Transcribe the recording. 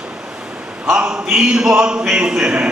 हम तीर बहुत फेंकते हैं।